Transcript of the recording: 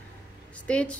Stitch.